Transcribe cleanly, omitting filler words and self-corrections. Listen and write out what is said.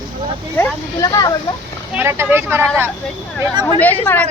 तुला काय आवडलं? Maratha, veg Maratha, veg Maratha.